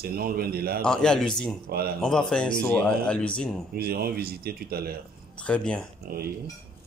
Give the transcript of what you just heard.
C'est non loin de là. Ah, il y a l'usine. Voilà, on va faire un saut à l'usine. Nous irons visiter tout à l'heure. Très bien. Oui.